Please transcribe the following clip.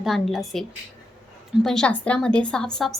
आणलं असेल. पण शास्त्रामध्ये साफ साफ.